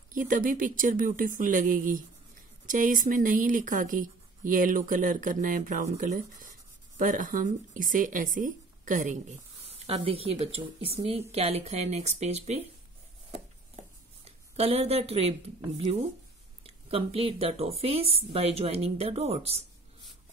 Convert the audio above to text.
ये तभी picture beautiful लगेगी, चाहे इसमें नहीं लिखा कि येलो कलर करना है, ब्राउन कलर, पर हम इसे ऐसे करेंगे। अब देखिए बच्चों, इसमें क्या लिखा है नेक्स्ट पेज पे, colour the tray blue, complete the toffees by joining the dots.